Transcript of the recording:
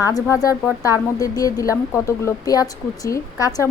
মাছ ভাজার পর তার মধ্যে দিয়ে দিলাম কতগুলো পেঁয়াজ কুচি, কাঁচা।